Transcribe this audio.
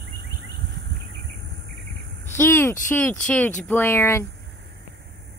Huge, huge, huge blue heron.